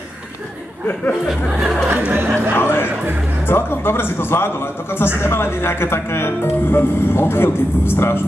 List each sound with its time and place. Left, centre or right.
1.2 s speech: centre
1.9 s speech: right
2.5 s a man's voice: left